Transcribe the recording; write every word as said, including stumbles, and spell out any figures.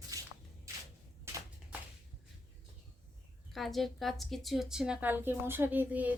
কাজের কাজ কিছু হচ্ছে না। কালকে মশারি দিয়ে।